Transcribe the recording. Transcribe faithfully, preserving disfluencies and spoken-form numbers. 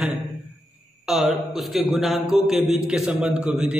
हैं और उसके गुणांकों के बीच के संबंध को भी।